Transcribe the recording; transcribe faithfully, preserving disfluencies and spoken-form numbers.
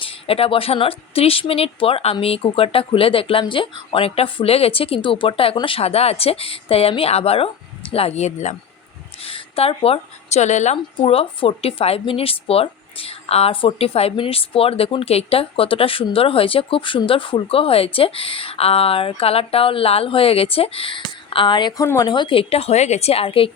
এটা বসানোর ত্রিশ মিনিট পর আমি কুকারটা খুলে দেখলাম যে অনেকটা ফুলে গেছে, কিন্তু উপরটা এখনও সাদা আছে, তাই আমি আবারও লাগিয়ে দিলাম। তারপর চলে এলাম পুরো forty five minutes পর। আর forty five minutes পর দেখুন কেকটা কতটা সুন্দর হয়েছে, খুব সুন্দর ফুলকো হয়েছে আর কালারটাও লাল হয়ে গেছে। আর এখন মনে হয় কেকটা হয়ে গেছে। আর কেক।